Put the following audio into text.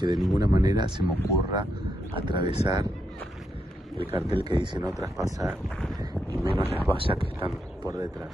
Que de ninguna manera se me ocurra atravesar el cartel que dice no traspasar, y menos las vallas que están por detrás.